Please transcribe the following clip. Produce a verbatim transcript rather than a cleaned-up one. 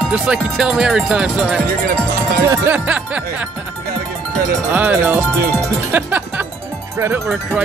Just like you tell me every time something happens, you're gonna. Hey, you gotta give credit where I know. Credit where credit's due. Credit where credit.